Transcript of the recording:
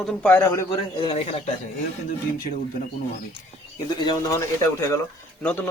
নতুন পায়রা হলে পরে এখানে একটা আছে, এগুলো কিন্তু ডিম ছেড়ে উঠবে না কোনোভাবেই। কিন্তু এই যেমন ধরুন এটা উঠে গেল, নতুন।